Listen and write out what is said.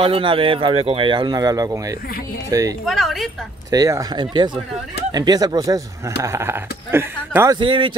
Solo una vez hablé con ella, solo una vez hablé con ella. Sí. Por ahorita. Sí, ya, empiezo. Empieza el proceso. No, sí, bicha.